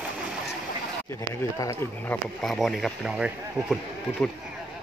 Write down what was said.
เสียงแหคือพากันอึ้งนะครับ ปลาบ่อนี่ครับพี่น้องเอ้ย พุ่นพุ่นพุ่น